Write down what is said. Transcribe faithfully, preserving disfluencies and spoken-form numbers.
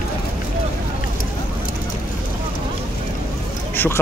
Şu.